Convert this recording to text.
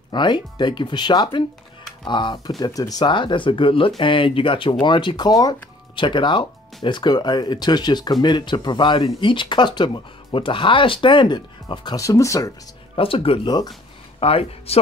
All right, thank you for shopping. Put that to the side. That's a good look. And you got your warranty card. Check it out. It's good. Etouches is committed to providing each customer with the highest standard of customer service. That's a good look. All right.